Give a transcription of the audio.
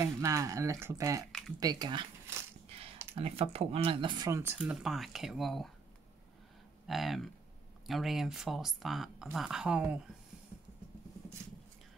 Think that a little bit bigger, and if I put one at the front and the back, it will reinforce that hole.